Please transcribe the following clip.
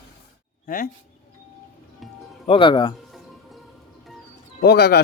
হ্যাঁ, ও কাকা, ও কাকা।